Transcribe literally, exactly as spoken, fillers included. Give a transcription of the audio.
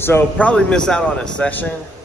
So probably miss out on a session.